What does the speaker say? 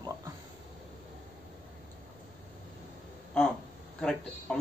ஆ, correct. அவன்.